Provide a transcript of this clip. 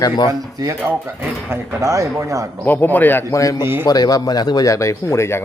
กันบ่ คันสิเฮ็ดเอาก็เฮ็ดให้ก็ได้บ่ยากดอก บ่ผมบ่ได้อยากบ่ได้ว่าบ่อยากถึงว่าอยากได้ฮู้ได้อยาก